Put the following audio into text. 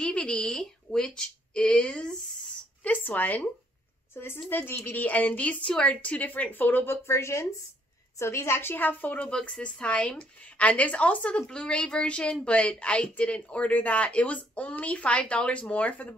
DVD, which is this one. So this is the DVD, and these two are two different photobook versions. So these actually have photo books this time. And there's also the Blu-ray version, but I didn't order that. It was only $5 more for the